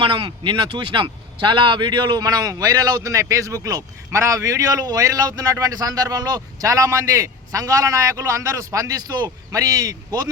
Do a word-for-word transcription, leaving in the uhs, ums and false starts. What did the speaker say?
మనం నిన్న చూసినాం. చాలా వీడియోలు మనం వైరల్ అవుతున్నాయి ఫేస్బుక్లో. మరి ఆ వీడియోలు వైరల్ అవుతున్నటువంటి సందర్భంలో చాలామంది సంఘాల నాయకులు అందరూ స్పందిస్తూ మరి.